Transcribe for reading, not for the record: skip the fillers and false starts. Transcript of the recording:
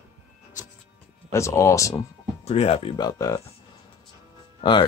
That's awesome. Pretty happy about that. Alright.